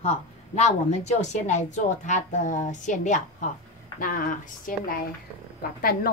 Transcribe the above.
好，那我们就先来做它的馅料哈。那先来把蛋弄。